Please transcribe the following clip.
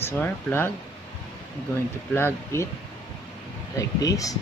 Plug. I'm going to plug it like this.